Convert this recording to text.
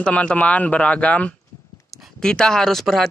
Teman-teman, beragam. Kita harus perhatikan.